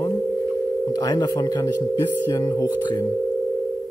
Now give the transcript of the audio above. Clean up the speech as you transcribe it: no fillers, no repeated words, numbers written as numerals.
Und einen davon kann ich ein bisschen hochdrehen.